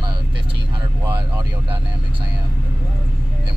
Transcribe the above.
A 1500 watt Audio Dynamics amp. Then